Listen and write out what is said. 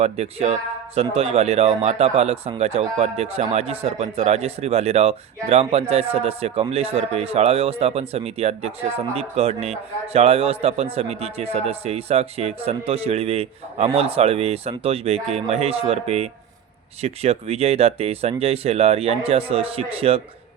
अध्यक्ष संतोष भालेराव, माता पालक संघाच्या उपाध्यक्षा माजी सरपंच राजश्री भालेराव, ग्रामपंचायत सदस्य कमलेश वरपे, शाळा व्यवस्थापन समिती अध्यक्ष संदीप कहडणे, शाळा व्यवस्थापन समितीचे सदस्य इसाक शेख, संतोष येळवे, अमोल साळवे, संतोष भेके, महेश वरपे, शिक्षक विजय दाते, संजय शेलार यांच्यासह शिक्षक.